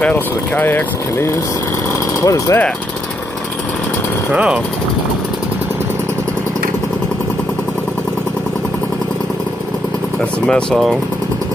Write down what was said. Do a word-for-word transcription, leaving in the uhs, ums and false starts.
Paddles for the kayaks and canoes. What is that? Oh. That's the mess hall.